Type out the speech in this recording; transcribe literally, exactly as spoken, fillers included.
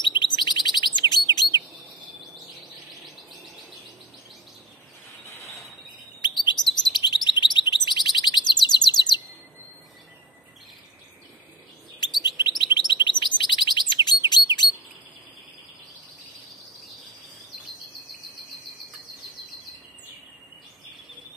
(no speech)